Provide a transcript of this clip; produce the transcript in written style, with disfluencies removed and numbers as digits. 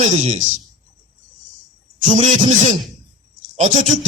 Edeceğiz. Cumhuriyetimizin Atatürk